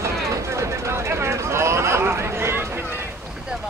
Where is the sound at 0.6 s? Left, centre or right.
Right.